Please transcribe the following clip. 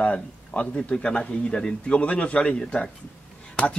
Ona tũtirĩ twaikara nake ihinda rĩnĩ tiga mũthenya ũcio arĩhire taxi.